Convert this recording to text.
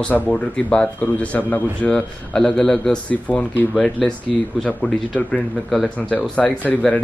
Border की बात करूँ, जैसे अपना कुछ अलग अलग सिफोन की, वेटलेस की, कुछ आपको डिजिटल प्रिंट में कलेक्शन चाहिए, वो सारी सारी वैरायटी।